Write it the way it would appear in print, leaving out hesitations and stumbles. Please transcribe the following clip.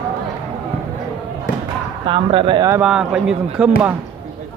តាមរ៉ែហើយបាទខ្លាចមានសង្ឃឹមបាទ។